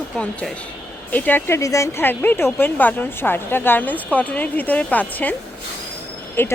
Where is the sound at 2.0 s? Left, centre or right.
Left.